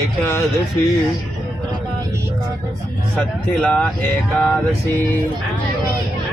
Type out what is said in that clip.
Ekadashi, Shattila Ekadashi.